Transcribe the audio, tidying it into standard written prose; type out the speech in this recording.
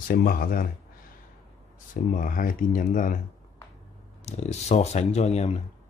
Sẽ mở ra này, sẽ mở hai tin nhắn ra này. Đấy, so sánh cho anh em này.